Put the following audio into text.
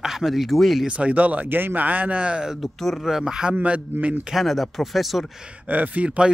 أحمد الجويلي صيدلة، جاي معانا دكتور محمد من كندا بروفيسور في ال bio.